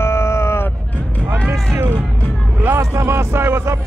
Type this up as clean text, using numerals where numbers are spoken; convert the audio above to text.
I miss you. Last time I saw you was up.